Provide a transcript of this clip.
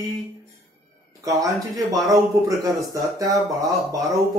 काळांचे जे 12 उपप्रकार असतात त्या 12 उप.